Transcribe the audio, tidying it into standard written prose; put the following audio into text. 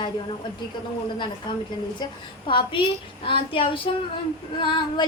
കാര്യമാണ്. ഒറ്റയ്ക്കൊന്നും കൊണ്ട് നടക്കാൻ പറ്റില്ലെന്ന് വെച്ചാൽ പാപ്പി അത്യാവശ്യം.